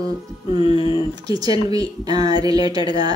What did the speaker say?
కిచెన్వి రిలేటెడ్గా.